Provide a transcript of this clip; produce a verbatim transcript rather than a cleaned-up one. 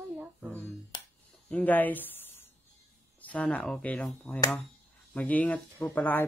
Hmm. Yun guys, sana okay lang po kayo. Mag-iingat po pala kayo.